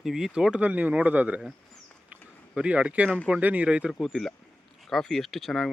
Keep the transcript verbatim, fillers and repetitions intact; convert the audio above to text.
ನೀವು ಈ ತೋಟದಲ್ಲಿ ನೀವು ನೋಡೋದಾದರೆ ಬರೀ ಅಡಿಕೆ ನಂಬ್ಕೊಂಡೇ ಈ ರೈತರು ಕೂತಿಲ್ಲ. ಕಾಫಿ ಎಷ್ಟು ಚೆನ್ನಾಗಿ.